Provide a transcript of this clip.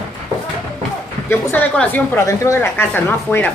Yo puse decoración, pero adentro de la casa, no afuera.